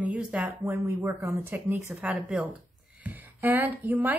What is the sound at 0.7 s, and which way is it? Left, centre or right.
Speech, right.